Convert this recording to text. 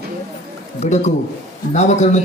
బిడ్డకు నామకరణం.